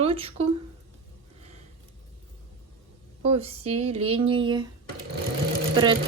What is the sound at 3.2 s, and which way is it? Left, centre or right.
Speech, right.